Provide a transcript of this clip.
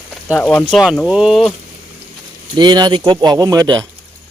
แต่อ่อนซ่อนโอ้ ดีนะที่กบออกว่าเมิดอ่ะ